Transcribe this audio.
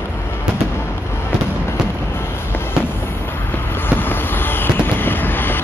(no speech)